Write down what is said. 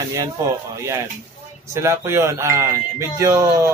Yan po, oh, yan. Sila po yon. Medyo